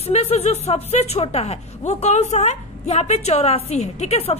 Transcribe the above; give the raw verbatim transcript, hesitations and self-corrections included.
इसमें से जो सबसे छोटा है वो कौन सा है, यहाँ पे चौरासी है, ठीक है। सब।